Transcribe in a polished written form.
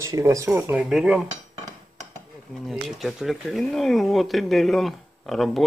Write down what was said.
Получилось. Вот мы берем. Вот меня чуть отвлекли. Ну и вот и берем. Работаем.